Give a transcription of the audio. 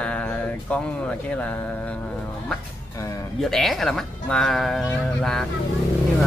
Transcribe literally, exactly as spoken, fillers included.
Con là kia là mắt à, vừa đẻ là mắt mà là như là.